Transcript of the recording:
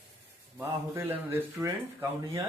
মা hotel and restaurant, Kaunia.